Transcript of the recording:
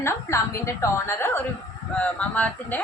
പ്ലമ്മിന്റെ toner, ഒരു മമാർത്തിന്റെ.